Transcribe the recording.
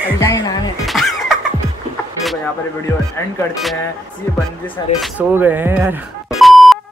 अभी जाएंगे नहाने। हम लोग यहाँ पर वीडियो एंड करते हैं। ये बंदे सारे सो गए हैं यार।